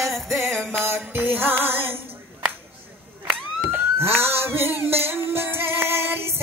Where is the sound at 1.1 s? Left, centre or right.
Right.